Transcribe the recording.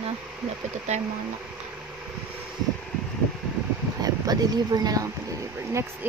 Na, lapit na tayo mga anak. Kaya pa-deliver na lang, pa-deliver. Next.